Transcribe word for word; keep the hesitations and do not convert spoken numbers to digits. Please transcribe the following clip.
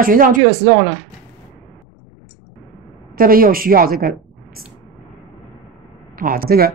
选上去的时候呢，这边又需要这个啊，这个。